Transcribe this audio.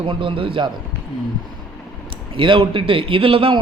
கொண்டு வந்தது ஜாதகம். இதை விட்டுட்டு இதில் தான்.